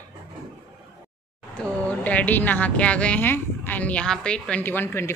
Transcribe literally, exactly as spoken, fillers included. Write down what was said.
तो डैडी नहा के आ गए हैं एंड यहाँ पे twenty one twenty.